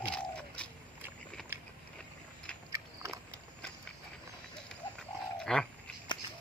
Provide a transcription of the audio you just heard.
อ่ะ